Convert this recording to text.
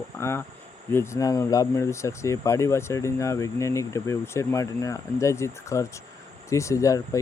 આ યોજનાનો લાભ મેળવી શકશે. પાડી વાછરડીના વૈજ્ઞાનિક ઢબે ઉછેર માટેના અંદાજિત ખર્ચ 30,000.